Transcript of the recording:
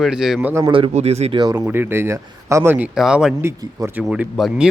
മേടിച്ച് കഴിയുമ്പോൾ നമ്മളൊരു പുതിയ സീറ്റ് കവറും കൂടി ഇട്ട് കഴിഞ്ഞാൽ ആ ഭംഗി, ആ വണ്ടിക്ക് കുറച്ചും കൂടി ഭംഗി.